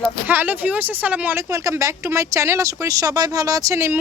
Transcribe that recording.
Hello viewers, আসসালামু আলাইকুম, welcome back to my channel. আশা করি সবাই ভালো আছেন। এই